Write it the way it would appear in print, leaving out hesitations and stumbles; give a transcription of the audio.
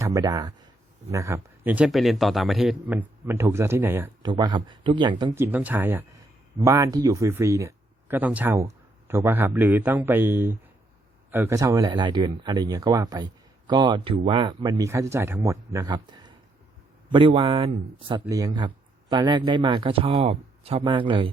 ธรรมดา นะครับ อย่างเช่นไปเรียนต่อต่างประเทศมันถูกซะที่ไหนอะถูกป่ะครับ ทุกอย่างต้องกินต้องใช้อะ บ้านที่อยู่ฟรีๆเนี่ยก็ต้องเช่าถูกป่ะครับ หรือต้องไป ก็เช่าแหละรายเดือนอะไรเงี้ยก็ว่าไป ก็ถือว่ามันมีค่าใช้จ่ายทั้งหมดนะครับ บริวารสัตว์เลี้ยงครับ ตอนแรกได้มาก็ชอบชอบมากเลย